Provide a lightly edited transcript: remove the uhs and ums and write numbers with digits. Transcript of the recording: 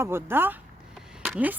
Вода не.